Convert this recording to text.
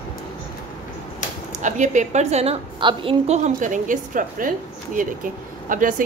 अब ये पेपर्स है ना, अब इनको हम करेंगे स्ट्रपरल। ये देखें, अब जैसे।